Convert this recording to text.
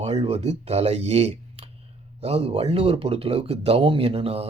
வாழ்வது தலையே. அதாவது வள்ளுவர் பொறுத்தளவுக்கு தவம் என்னன்னா,